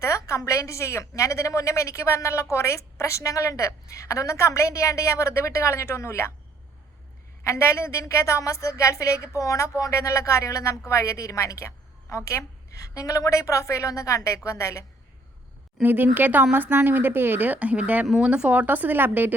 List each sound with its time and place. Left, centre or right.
0.0 s a woman's voice: left
7.4 s a woman's voice: left
15.8 s speech: right